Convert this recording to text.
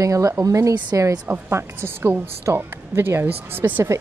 A little mini series of back to school stock videos specific.